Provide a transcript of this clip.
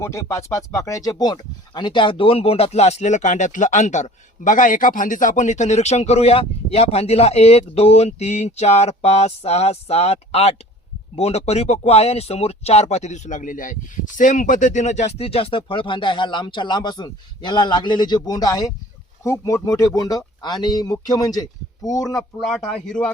मोठे पाच पाच पाकळ्याचे बोंड आणि त्या दोन बोंडातलं असलेलं कांड्यातलं अंतर बघा. एका फांदीचं आपण इथं निरीक्षण करूया. या फांदीला 1, 2, 3, 4, 5, 6, 7, 8 बोंड परिपक्व आहे आणि समोर चार पाती दिसू लागलेली आहे. सेम पद्धतीनं जास्तीत जास्त फळफांद्या ह्या लांबच्या लांब असून याला लागलेले जे बोंड आहे खूप मोठमोठे बोंड आणि मुख्य म्हणजे पूर्ण प्लॉट हा हिरवा.